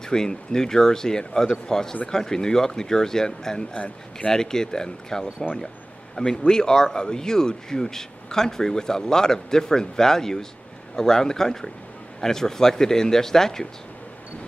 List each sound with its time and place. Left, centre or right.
0.0 s speech: centre
3.7 s speech: left
4.3 s speech: centre